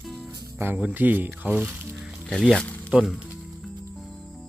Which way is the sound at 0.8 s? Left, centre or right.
Right.